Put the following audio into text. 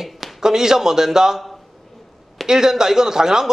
그럼 이 점 뭐 된다? 1 된다. 이거는 당연한 거.